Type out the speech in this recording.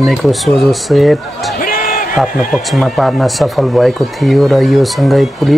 सोझो सेट आफ्नो पक्षमा पार्न सफल भएको थियो र यो सँगै पुलिस।